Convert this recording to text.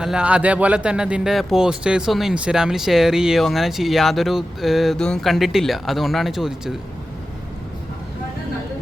അല്ല, അതേപോലെ തന്നെ ഇതിന്റെ പോസ്റ്റേഴ്സൊന്നും ഇൻസ്റ്റാഗ്രാമിൽ ഷെയർ ചെയ്യുകയോ അങ്ങനെ യാതൊരു ഇതും കണ്ടിട്ടില്ല. അതുകൊണ്ടാണ് ചോദിച്ചത്.